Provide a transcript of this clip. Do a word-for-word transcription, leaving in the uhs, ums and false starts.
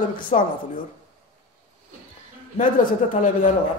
Bir kıssa anlatılıyor. Medresede talebeleri var.